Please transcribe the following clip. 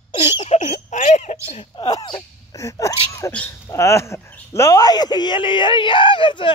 ल यसले यहाँ गर्छ।